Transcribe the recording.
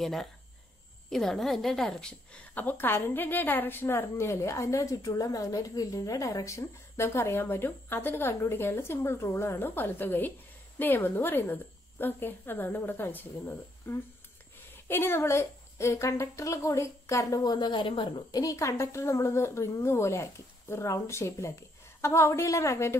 ഇങ്ങനെ. ഇതാണ് അതിന്റെ ഡയറക്ഷൻ. അപ്പോൾ കറണ്ടിന്റെ ഡയറക്ഷൻ അറിഞ്ഞാൽ അതിന്റെ ചുറ്റുമുള്ള മാഗ്നറ്റിക് ഫീൽഡിന്റെ ഡയറക്ഷൻ നമുക്കറിയാൻ പറ്റും. അതിന് കണ്ടുപിടിക്കാനുള്ള സിമ്പിൾ റൂളാണ് വലത്തു കൈ നിയമം എന്ന് പറയുന്നത്. ഓക്കെ, അതാണ് ഇവിടെ കാണിച്ചിരിക്കുന്നത്. ഇനി നമ്മൾ കണ്ടക്ടറിൽ കൂടി കറണ്ട് പോകുന്ന കാര്യം പറഞ്ഞു. ഇനി ഈ കണ്ടക്ടർ നമ്മളൊന്ന് റിങ് പോലെ ആക്കി, ഒരു റൗണ്ട് ഷേപ്പിലാക്കി. അപ്പോൾ അവിടെയുള്ള മാഗ്നറ്റിക്